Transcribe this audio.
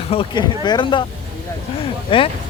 Okay, പേരെന്താ?